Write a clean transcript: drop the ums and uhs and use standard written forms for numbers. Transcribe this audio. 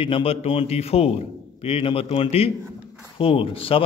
Number 24, page number 24۔ سبق۔